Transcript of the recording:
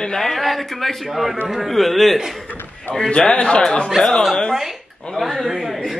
I had a collection going over. We were lit. Jazz tried to tell on us.